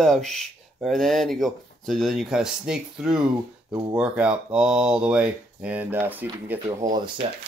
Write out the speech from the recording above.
And then you go. So then you kind of snake through the workout all the way and see if you can get through a whole other set.